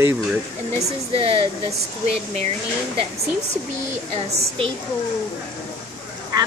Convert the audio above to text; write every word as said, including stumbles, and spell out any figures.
Favorite. And this is the, the squid marinade that seems to be a staple.